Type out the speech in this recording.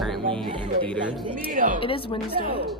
Currently in theater. It is Wednesday.